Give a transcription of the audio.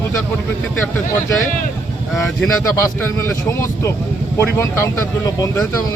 পূজার পরিপ্রেক্ষিতে একটা পর্যায়ে ঝিনাইদহ বাস টার্মিনালের সমস্ত পরিবহন কাউন্টারগুলো বন্ধ হয়েছে এবং।